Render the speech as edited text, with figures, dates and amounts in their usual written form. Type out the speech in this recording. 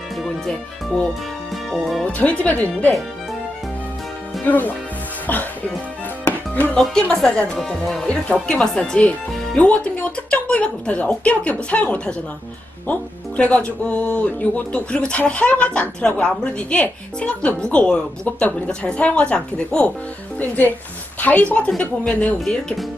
그리고 이제 뭐 저희 집에도 있는데 요런 어깨 마사지 하는 거 있잖아요. 이렇게 어깨 마사지. 요거 같은 경우 특정 부위밖에 못 하잖아. 어깨밖에 사용 못 하잖아. 어? 그래가지고 요것도 그리고 잘 사용하지 않더라고요. 아무래도 이게 생각보다 무거워요. 무겁다 보니까 잘 사용하지 않게 되고, 또 이제 다이소 같은 데 보면은 우리 이렇게